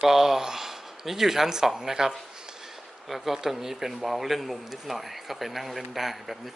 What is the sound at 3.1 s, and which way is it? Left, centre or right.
A man's voice, centre.